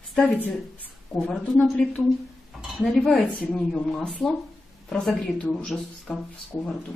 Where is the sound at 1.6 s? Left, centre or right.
Centre.